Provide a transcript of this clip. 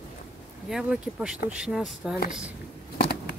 Яблоки поштучно остались.